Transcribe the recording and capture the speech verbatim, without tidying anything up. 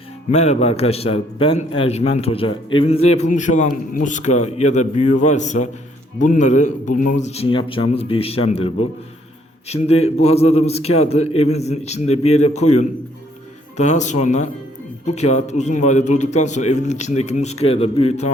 Merhaba arkadaşlar, ben Ercüment Hoca. Evinize yapılmış olan muska ya da büyü varsa bunları bulmamız için yapacağımız bir işlemdir bu. Şimdi bu hazırladığımız kağıdı evinizin içinde bir yere koyun. Daha sonra bu kağıt uzun vade durduktan sonra evin içindeki muska ya da büyü tamamen